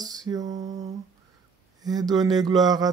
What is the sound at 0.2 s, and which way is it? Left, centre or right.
Mantra, centre.